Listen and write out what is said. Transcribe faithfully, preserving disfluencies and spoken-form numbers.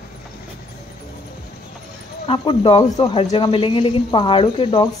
आपको डॉग्स तो हर जगह मिलेंगे, लेकिन पहाड़ों के डॉग्स।